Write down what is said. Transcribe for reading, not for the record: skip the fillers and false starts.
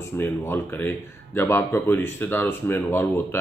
उसमें इन्वॉल्व करें। जब आपका कोई रिश्तेदार उसमें इन्वॉल्व होता।